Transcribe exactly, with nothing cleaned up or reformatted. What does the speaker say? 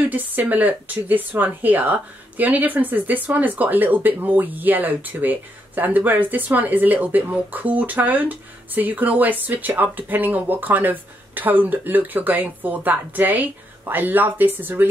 Dissimilar to this one here. The only difference is this one has got a little bit more yellow to it, so, and the, whereas this one is a little bit more cool toned. So you can always switch it up depending on what kind of toned look you're going for that day. But I love this. It's a really